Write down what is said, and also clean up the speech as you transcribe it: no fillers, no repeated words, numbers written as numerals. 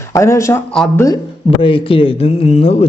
അതിനുശേഷം അത് ബ്രേക്ക് ചെയ്ത് നിന്ന്.